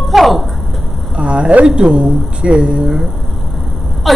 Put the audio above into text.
Poke? I don't care. Are